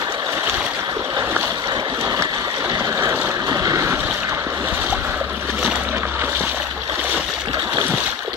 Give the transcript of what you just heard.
(no speech)